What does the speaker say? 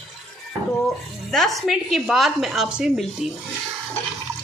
तो 10 मिनट के बाद मैं आपसे मिलती हूँ।